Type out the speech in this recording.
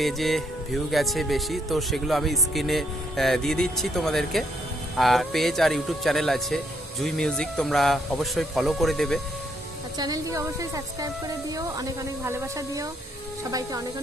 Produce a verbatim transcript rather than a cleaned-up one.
পেজে ভিউ গেছে বেশি, তো সেগুলো আমি স্ক্রিনে দিয়ে দিচ্ছি তোমাদেরকে। আর পেজ আর ইউটিউব চ্যানেল আছে জুই মিউজিক, তোমরা অবশ্যই ফলো করে দেবে। আর চ্যানেলটিকে অবশ্যই সাবস্ক্রাইব করে দিও, অনেক অনেক ভালোবাসা দিও সবাইকে, অনেক।